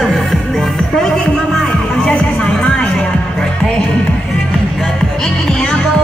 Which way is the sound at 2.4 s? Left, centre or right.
Centre.